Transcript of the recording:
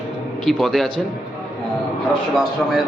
কি পদে আছেন? ভারত সেবা আশ্রমের।